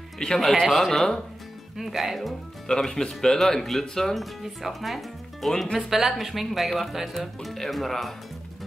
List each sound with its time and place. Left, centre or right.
0.2 s speech: centre
1.8 s speech: centre
2.7 s speech: centre
4.1 s speech: centre